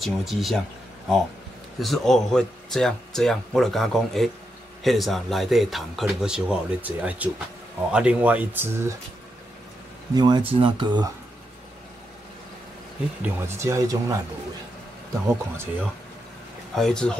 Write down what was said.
上的迹象，哦，就是偶尔会这样这样，我就感觉讲，彼个啥内底糖可能阁小可有咧济爱煮，哦啊，另外一只那个，另外一只彼种哪无的，等我看者哦，还有一只。